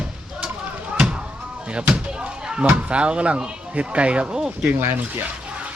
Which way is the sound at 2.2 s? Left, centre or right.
Centre.